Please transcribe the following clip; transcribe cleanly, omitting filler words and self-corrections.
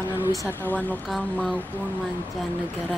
Wisatawan lokal maupun mancanegara.